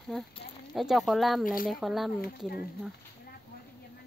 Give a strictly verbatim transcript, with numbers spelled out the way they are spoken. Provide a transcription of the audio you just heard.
แล้วเจ้าคอลัมน์นะได้คอลัมน์กินเนาะ